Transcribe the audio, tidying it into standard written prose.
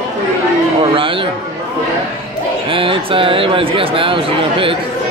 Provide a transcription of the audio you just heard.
Or riser. And it's anybody's guess now who's going to pitch.